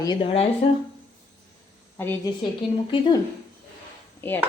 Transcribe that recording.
એ દળાય છે. અરે, જે શેકીને મૂકી દઉં ને એ.